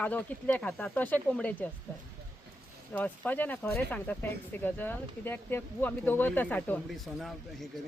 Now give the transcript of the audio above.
काजो कितले खाता तशें कोंबडेचे आसता. वचपाचें ना, खरें सांगता, फॅक्ट्स ती गजाल, कित्याक ते गू आमी दवरता सांठोवन. कोंबडी सोना हे.